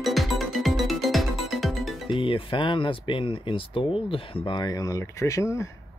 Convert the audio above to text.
The fan has been installed by an electrician.